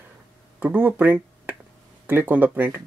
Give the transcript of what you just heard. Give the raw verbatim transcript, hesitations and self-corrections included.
To do a print, click on the print.